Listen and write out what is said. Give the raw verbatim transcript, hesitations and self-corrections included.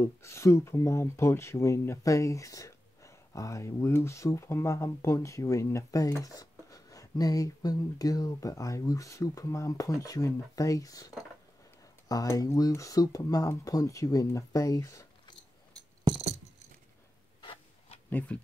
Superman punch you in the face. I will Superman punch you in the face. Nathan Gilbert, I will Superman punch you in the face. I will Superman punch you in the face. Nathan.